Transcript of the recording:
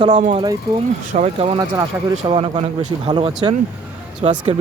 আসসালামু আলাইকুম, সবাই কেমন আছেন? আশা করি সবাই অনেক অনেক বেশি ভালো আছেন। সো আজকের